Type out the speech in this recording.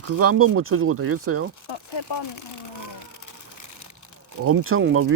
그거 한번 묻혀주고 되겠어요? 세 번 했는데. 엄청 막.